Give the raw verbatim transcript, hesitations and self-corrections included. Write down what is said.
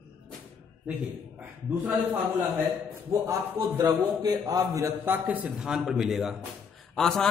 देखिए दूसरा जो फार्मूला है वो आपको द्रवों के अविरलता के सिद्धांत पर मिलेगा। आसान।